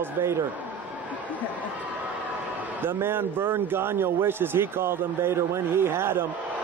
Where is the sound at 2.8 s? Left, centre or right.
Right.